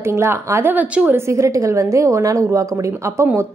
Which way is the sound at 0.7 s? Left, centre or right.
Right.